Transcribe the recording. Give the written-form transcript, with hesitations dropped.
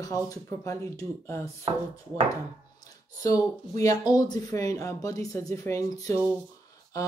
How to properly do salt water. So we are all different, our bodies are different. So.